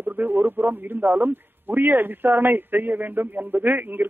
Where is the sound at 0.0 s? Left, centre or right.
Right.